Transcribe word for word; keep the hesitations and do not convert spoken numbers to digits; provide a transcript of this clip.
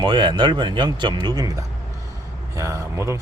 오에 넓이는 영 점 육입니다. 야, 모든.